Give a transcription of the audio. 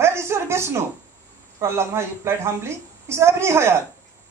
Where is your Vishnu? Prahlad Maharaj replied humbly, is everywhere.